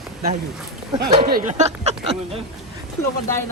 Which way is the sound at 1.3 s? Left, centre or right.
Right.